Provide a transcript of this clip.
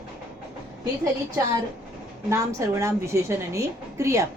ही झाली चार नाम, सर्वनाम, विशेषण आणि क्रियापद.